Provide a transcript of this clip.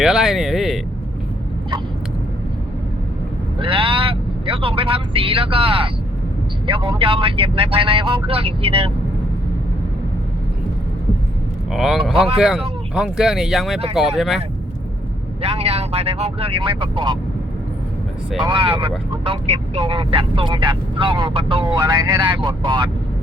ลืออะไรเนี่ยพี่ เหลือเดี๋ยวส่งไปทำสีแล้วก็ เดี๋ยวผมจะเอามาเก็บในภายในห้องเครื่องอีกทีหนึ่ง อ๋อห้องเครื่องนี่ยังไม่ประกอบใช่ไหม ยังภายในห้องเครื่องยังไม่ประกอบ แสง เพราะว่ามัน เยอะวะ มันต้องเก็บตรงจัดตรงจัดร่องประตูอะไรให้ได้หมดก่อน